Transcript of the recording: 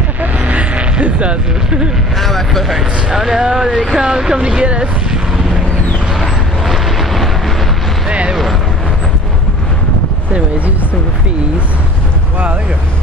That's awesome. Ah, my foot hurts. Oh no, there they come to get us. Man, they were. So anyways, these are some graffitis. Wow, they got.